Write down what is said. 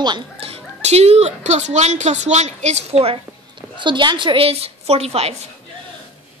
1. 2 plus 1 plus 1 is 4. So the answer is 45.